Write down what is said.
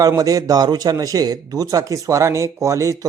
मध्ये दारूच्या नशेत दुचाकीस्वाराने कॉलेज.